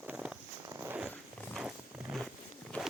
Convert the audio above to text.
(no speech)